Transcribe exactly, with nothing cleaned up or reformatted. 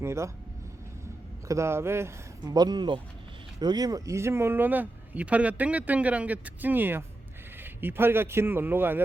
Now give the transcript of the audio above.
그 다음에 먼로. 여기 이 집 먼로는 이파리가 땡글땡글한 게 특징이에요. 이파리가 긴 먼로가 아니라.